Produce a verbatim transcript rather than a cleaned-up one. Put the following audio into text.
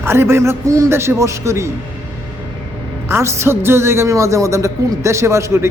আরে ভাই, আমরা কোন দেশে বাস করি? আশ্চর্য জায়গা। আমি মাঝে মধ্যে আমরা কোন দেশে বাস করি?